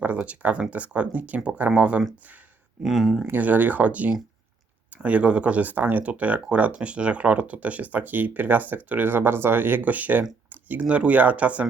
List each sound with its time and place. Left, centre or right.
0.0 s speech: right
2.8 s speech: centre
3.3 s speech: right